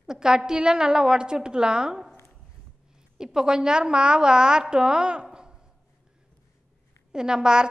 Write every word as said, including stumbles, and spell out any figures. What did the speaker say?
இந்த கட்டியெல்லாம் நல்லா உடச்சி விட்டுக்கலாம். இப்போ கொஞ்ச நேரம் மாவு ஆறட்டும். இது நம்ம அரை.